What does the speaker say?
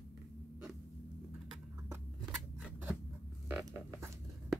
(no speech)